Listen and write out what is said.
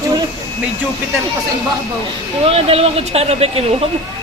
May Jupiter pa sa ibabaw. Yung mga dalawang kutsara ba kinuha mo?